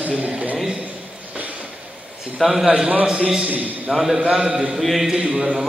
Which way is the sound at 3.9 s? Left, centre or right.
Centre.